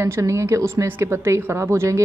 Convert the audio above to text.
Tension नहीं है कि उसमें इसके पत्ते ही ख़राब हो जाएंगे।